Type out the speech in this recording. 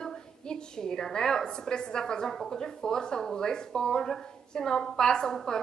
E tira, né? Se precisar fazer um pouco de força, usa a esponja, se não, passa um pano.